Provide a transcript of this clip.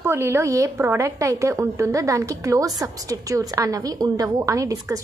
మోనోపోలీలో ఏ product అయితే ఉంటుందో దానికి క్లోజ్ సబ్స్టిట్యూట్స్ అన్నవి ఉండవు అని డిస్కస్.